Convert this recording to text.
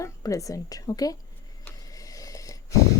Present, okay.